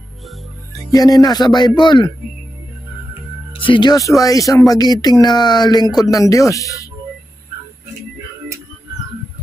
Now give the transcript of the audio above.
Yan ay nasa Bible. Si Joshua ay isang magiting na lingkod ng Diyos.